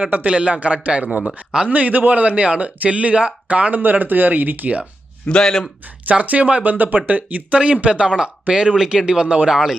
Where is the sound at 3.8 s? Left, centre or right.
Right.